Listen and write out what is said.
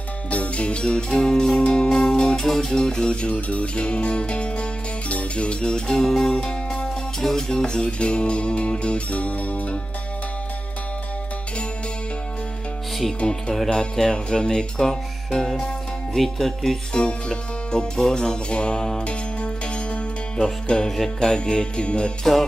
Dou dou dou dou, dou dou dou dou dou dou, dou dou dou dou, dou dou dou dou dou dou. Si contre la terre je m'écorche, vite tu souffles au bon endroit. Lorsque j'ai cagué, tu me torches.